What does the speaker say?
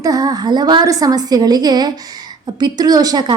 ಇಂತಹ ಹಲವಾರು ಸಮಸ್ಯೆಗಳಿಗೆ ಪಿತೃದೋಷ.